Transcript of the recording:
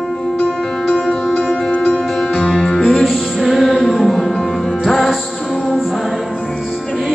Ich will nur, dass du weißt.